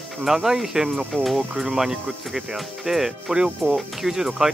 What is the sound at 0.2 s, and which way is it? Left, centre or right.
Speech, centre.